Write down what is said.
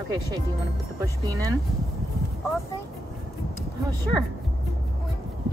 Okay, Shay, do you want to put the bush bean in? All three? Oh, sure.